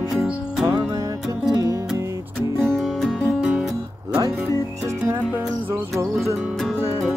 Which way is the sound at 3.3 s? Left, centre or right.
Centre.